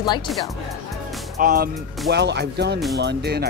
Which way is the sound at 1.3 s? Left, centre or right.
Right.